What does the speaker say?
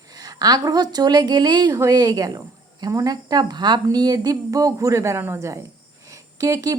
আগ্রহ চলে গেলেই হয়ে গেল, এমন একটা ভাব নিয়ে দিব্য ঘুরে বেড়ানো যায়। কে কী।